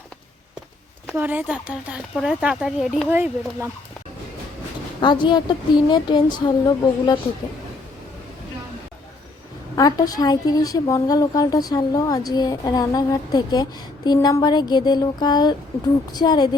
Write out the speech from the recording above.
করে তারপরে তাড়াতাড়ি রেডি হয়ে বেরোলাম। আজকে 8:03-এ ট্রেন ছাড়লো বগুলা থেকে। 8:37-এ বনগাঁ লোকালটা ছাড়লো আজকে রানাঘাট থেকে। 3 নম্বরে গেদে লোকাল ঢুকছে, আর এদিকে।